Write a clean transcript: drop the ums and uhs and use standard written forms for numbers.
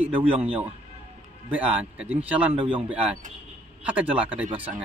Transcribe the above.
Dewiong ïew be-aiñ, ka jingshalan dewiong be-aiñ ha ka jylla ka dei ban sangeh.